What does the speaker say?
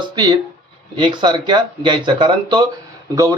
व्यवस्थित एकसारख्या घ्यायच्या, कारण तो गौरी.